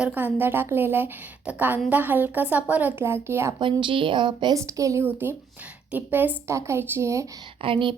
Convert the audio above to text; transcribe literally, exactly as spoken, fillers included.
तर कांदा टाकलेला आहे. तर कांदा हलकासा परतला की आपण जी पेस्ट केली होती ती पेस्ट टाकायची आहे आणि.